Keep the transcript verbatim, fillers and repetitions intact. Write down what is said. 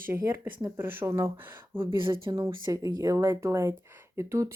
Ще герпес не прийшов, на губі затягнувся ледь-ледь. І тут.